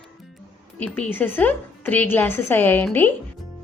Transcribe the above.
ఈ pieces 3 glasses అయ్యాయండి.